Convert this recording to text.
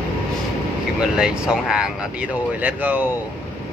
Khi mà lấy xong hàng là đi thôi, let's go.